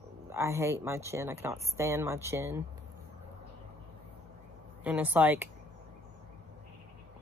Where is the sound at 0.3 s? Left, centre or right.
Centre.